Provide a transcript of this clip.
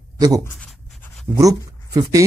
देखो ग्रुप 15।